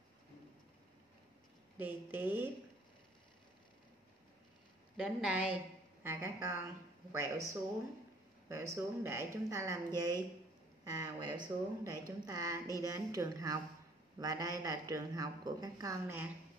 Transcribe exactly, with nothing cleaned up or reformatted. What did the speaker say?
Đi tiếp. Đến đây, à, các con quẹo xuống, quẹo xuống để chúng ta làm gì? À, quẹo xuống để chúng ta đi đến trường học. Và đây là trường học của các con nè.